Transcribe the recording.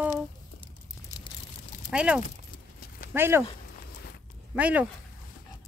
Milo. Milo. Milo.